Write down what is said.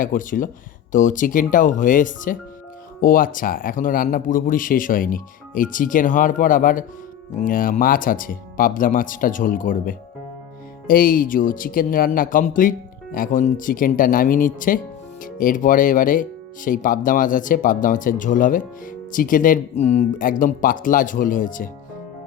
করছিল। তো চিকেনটাও হয়ে এসছে। ও আচ্ছা, এখনও রান্না পুরোপুরি শেষ হয়নি। এই চিকেন হওয়ার পর আবার মাছ আছে, পাবদা মাছটা ঝোল করবে। এই যে চিকেন রান্না কমপ্লিট, এখন চিকেনটা নামিয়ে নিচ্ছে। এরপরে এবারে সেই পাবদা মাছ আছে, পাবদা মাছের ঝোল হবে। চিকেনের একদম পাতলা ঝোল হয়েছে।